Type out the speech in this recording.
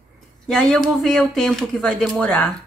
E aí eu vou ver o tempo que vai demorar.